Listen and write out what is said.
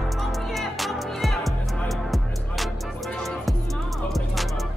4 p.m., 4 p.m. That's light. That's light. What they talking about?